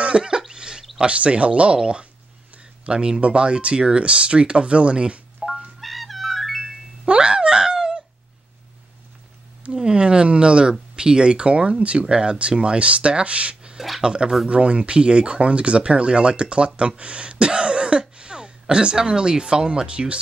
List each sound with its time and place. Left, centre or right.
0.0 s cough: right
0.5 s a sound: right
1.0 s speech: right
2.9 s speech: right
5.4 s cat: centre
5.8 s music: centre
7.1 s a sound: right
9.8 s speech: right